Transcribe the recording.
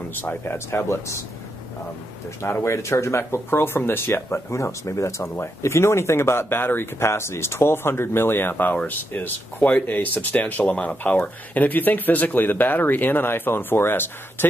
iPads, tablets. There's not a way to charge a MacBook Pro from this yet, but who knows, maybe that's on the way. If you know anything about battery capacities, 1200 milliamp hours is quite a substantial amount of power. And if you think physically, the battery in an iPhone 4S takes